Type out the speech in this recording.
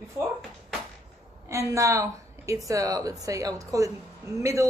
Before, and now it's let's say I would call it middle.